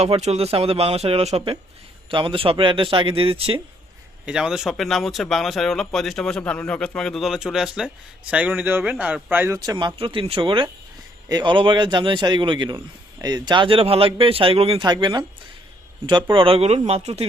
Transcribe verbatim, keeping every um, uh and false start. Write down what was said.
Offer চলতেছে আমাদের বাংলা শাড়িওয়ালা শপে। তো আমাদের শপের অ্যাড্রেসটা আগে দিয়ে দিচ্ছি। এই যে আমাদের শপের নাম হচ্ছে বাংলা শাড়িওয়ালা, পঁয়ত্রিশ নম্বর shop, Dhanmondi hawkers market, দোতলা চলে আসলে শাড়িগুলো নিতে পারবেন। আর প্রাইস হচ্ছে মাত্র তিনশো করে। এই অল ওভার কাজ জামদানি শাড়িগুলো কিনুন। এই যার যেটা ভালো লাগবে, এই শাড়িগুলো কিন্তু থাকবে না, ঝটপট অর্ডার করুন মাত্র তিন।